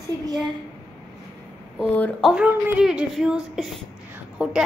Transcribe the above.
भी है। और ओवरऑल मेरी रिव्यूज़ इस होटल।